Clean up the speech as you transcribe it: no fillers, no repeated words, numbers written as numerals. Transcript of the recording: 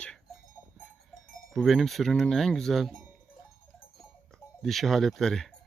Bu benim sürünün en güzel dişi halepleri.